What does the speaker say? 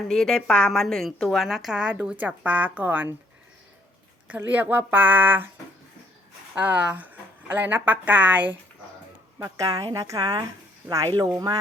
นี้ได้ปลามาหนึ่งตัวนะคะ ดูจากปลาก่อน เขาเรียกว่าปลา อะไรนะปลากาย ปลากายนะคะ หลายโลมาก